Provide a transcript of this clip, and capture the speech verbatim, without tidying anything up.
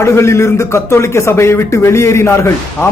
நாடுகளிலிருந்து கத்தோலிக்க சபையை விட்டு வெளியேறினார்கள்.